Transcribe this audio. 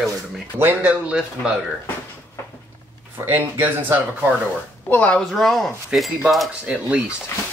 To me. Window lift motor. And goes inside of a car door. Well, I was wrong. 50 bucks at least.